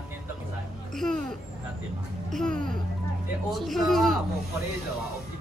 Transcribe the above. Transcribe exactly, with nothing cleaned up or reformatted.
年とかさんになってます。で、大きさはもうこれ以上は大き